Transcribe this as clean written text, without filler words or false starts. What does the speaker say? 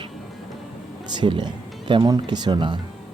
ছেলে, তেমন কিছু না।